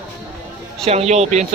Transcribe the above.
向右边。